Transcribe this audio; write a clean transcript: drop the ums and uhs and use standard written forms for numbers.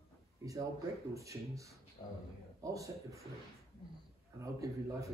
He said, I'll break those chains. Hallelujah. I'll set you free. And I'll give you life.